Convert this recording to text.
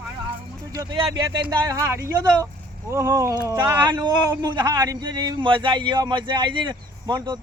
હું તો જોતો યાર, બે ત્રણ દાડે હારી ગયો તો. ઓહો. તાન ઓ હું હારી છે ને એવી મજા આવી ગઈ, મજા આવી ગઈ ને મને તો.